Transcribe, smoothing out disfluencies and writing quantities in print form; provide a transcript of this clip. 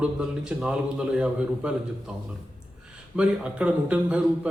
300 నుంచి 450 రూపాయలు అని చెప్తా ఉన్నారు. మరి అక్కడ 180 రూపాయలు.